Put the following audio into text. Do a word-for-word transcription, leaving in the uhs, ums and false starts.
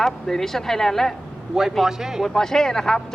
ครับ The Nation Thailand และ อวยปอร์เช่ อวยปอร์เช่นะครับ